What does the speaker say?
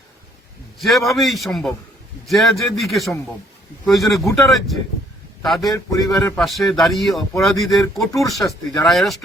যেভাবেই সম্ভব, যে যেদিকে সম্ভব, প্রয়োজনে গোটা রাজ্যে তাদের পরিবারের পাশে দাঁড়িয়ে অপরাধীদের কঠোর শাস্তি, যারা অ্যারেস্ট।